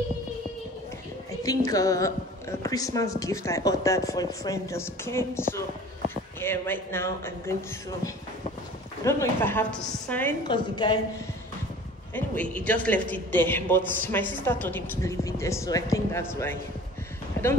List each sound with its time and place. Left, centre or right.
1.4 s a woman's voice: centre
9.0 s a woman's voice: centre
10.5 s speech: centre
12.1 s a woman's voice: centre